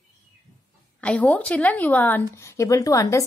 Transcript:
I hope children you are able to understand.